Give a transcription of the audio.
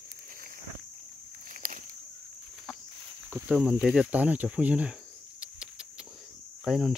Ko taw mas ntev tiag tag na cov phooj ywg na. Qaib no.